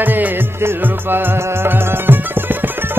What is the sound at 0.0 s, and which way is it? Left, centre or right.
Music, right.